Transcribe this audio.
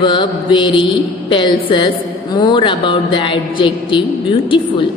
Verb very tells us more about the adjective beautiful.